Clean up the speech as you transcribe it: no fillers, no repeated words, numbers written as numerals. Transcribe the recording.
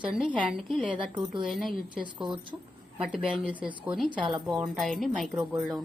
అండి హ్యాండ్కి, లేదా 2 2 అయినా యూజ్ చేసుకోవచ్చు. మట్టి బ్యాంగిల్స్ వేసుకొని చాలా బాగుంటాయండి. మైక్రో గోల్డ్లో.